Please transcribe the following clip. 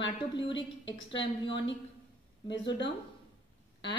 Somatopleuric extraembryonic mesoderm.